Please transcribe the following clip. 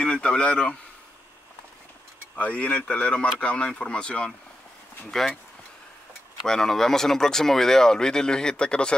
En el tablero, ahí en el tablero marca una información. Ok. Bueno, nos vemos en un próximo video. Luis de Luis GT.